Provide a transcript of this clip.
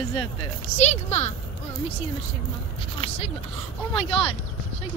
Is that there? Sigma! Oh, let me see the Sigma. Oh, Sigma. Oh my god. Sigma.